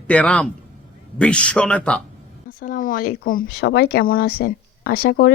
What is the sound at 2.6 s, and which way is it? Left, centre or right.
Speech, left.